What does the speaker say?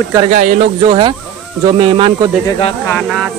करेगा ये लोग जो है, जो मेहमान को देखेगा खाना।